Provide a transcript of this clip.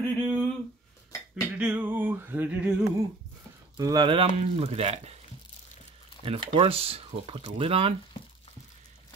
Do do do do do do. La da dum. Look at that. And of course, we'll put the lid on.